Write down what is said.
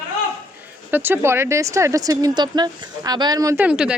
এটা হচ্ছে পরের ড্রেসটা, এটা হচ্ছে কিন্তু আপনার আবায়ের মধ্যে। আমি একটু।